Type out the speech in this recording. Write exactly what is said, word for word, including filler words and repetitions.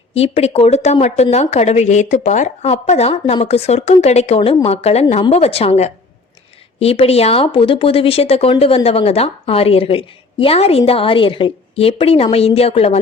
இப்படி கொடுத்தா மட்டும்தான் கடவுள் ஏத்துப்பார், அப்பதான் நமக்கு சொர்க்கம் கிடைக்கும்னு மக்களை நம்ப வச்சாங்க. இப்படியா புது புது விஷயத்தை கொண்டு வந்தவங்க தான் ஆரியர்கள். யார் இந்த ஆரியர்கள்? எப்படி நம்ம இந்தியாக்குள்ள?